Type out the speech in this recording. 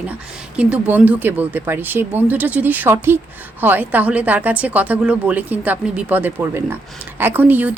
না, কিন্তু বন্ধুকে বলতে পারি। সেই বন্ধুটা যদি সঠিক হয় তাহলে তার কাছে কথাগুলো বলে কিন্তু আপনি বিপদে পড়বেন না। এখন।